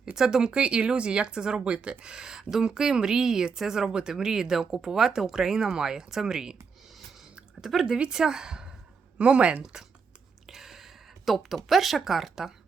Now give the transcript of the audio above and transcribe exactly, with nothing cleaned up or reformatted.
І це думки, ілюзії, як це зробити. Думки, мрії, це зробити. Мрії деокупувати Україна має. Це мрії. А тепер дивіться момент. Тобто, перша карта.